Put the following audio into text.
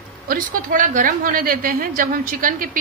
और इसको थोड़ा गर्म होने देते हैं। जब हम चिकन के